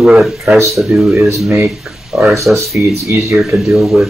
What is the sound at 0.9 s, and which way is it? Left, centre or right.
Speech, right.